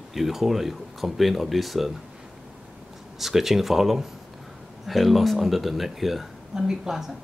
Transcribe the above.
You hold, you complain of this scratching for how long? Hair loss under the neck here. 1 week plus.